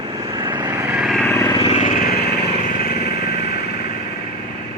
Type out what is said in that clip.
(no speech)